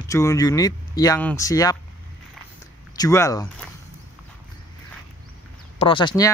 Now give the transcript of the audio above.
7 unit yang siap jual. Prosesnya